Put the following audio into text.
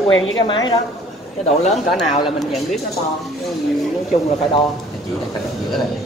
Quen với cái máy đó, cái độ lớn cỡ nào là mình nhận biết nó to, nói chung là phải đo. Chỉ là phải giữa này.